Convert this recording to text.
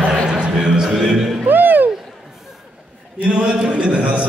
To be honest with you. Woo! You know what? Can we get the house?